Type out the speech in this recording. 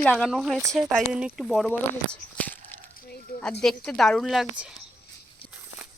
লাগানো হয়েছে, তাই জন্য একটু বড় বড় হয়েছে আর দেখতে দারুণ লাগছে।